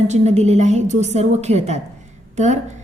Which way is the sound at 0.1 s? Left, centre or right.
Right.